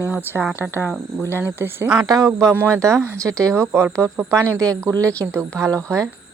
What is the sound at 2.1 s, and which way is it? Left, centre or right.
Speech, right.